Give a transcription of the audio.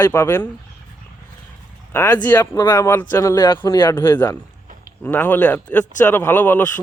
পাবেন। আজই আপনারা আমার চ্যানেলে এখনই অ্যাড হয়ে যান, না হলে এর চেয়ে আরও ভালো ভালো।